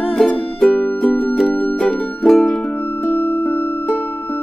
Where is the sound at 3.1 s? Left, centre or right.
Left.